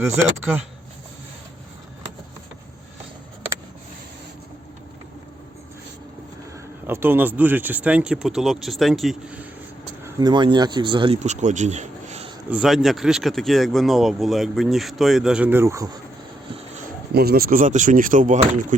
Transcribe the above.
Розетка. Авто у нас дуже чистеньке, потолок чистенький, немає ніяких взагалі пошкоджень. Задня кришка таке, якби нова була, якби ніхто її навіть не рухав. Можна сказати, що ніхто в багажнику.